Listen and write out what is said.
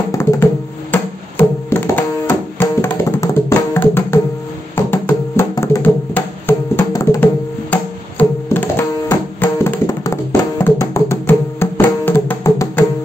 (no speech)